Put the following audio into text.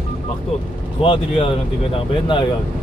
막 또 도와드려야 하는데 그냥 맨날.